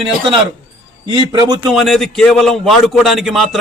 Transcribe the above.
వెళ్తున్నారు. ఈ ప్రభుత్వం అనేది కేవలం వాడుకోవడానికి మాత్రమే.